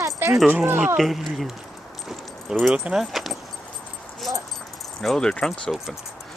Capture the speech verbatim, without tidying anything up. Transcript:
Their I don't want that either. What are we looking at? Look. No, their trunk's open.